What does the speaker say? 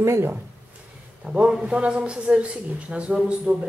Melhor, tá bom? Então, nós vamos fazer o seguinte, nós vamos dobrar.